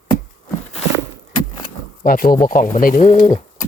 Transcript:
ว่าตัวบ่ของมันได้เด้อ